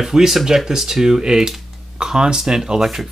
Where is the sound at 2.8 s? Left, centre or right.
Centre.